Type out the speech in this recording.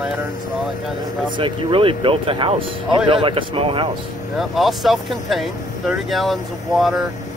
Lanterns and all that kind of stuff. It's like you really built a house. You built like a small house. Yeah, all self-contained, 30 gallons of water.